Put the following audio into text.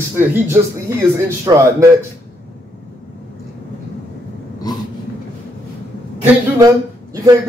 He is in stride. Next. Can't do nothing. You can't.